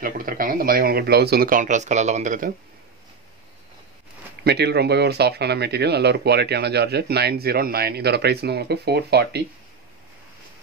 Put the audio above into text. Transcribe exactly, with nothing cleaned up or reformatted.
கொடுத்துருக்காங்க. இந்த மாதிரி உங்களுக்கு ப்ளவுஸ் வந்து கான்ட்ராஸ்ட் கலரில் வந்துடுது. மெட்டீரியல் ரொம்பவே ஒரு சாஃப்டான மெட்டீரியல், நல்ல ஒரு குவாலிட்டியான georgette. Nine zero nine. இதோட ப்ரைஸ் வந்து உங்களுக்கு ஃபோர் ஃபார்ட்டி.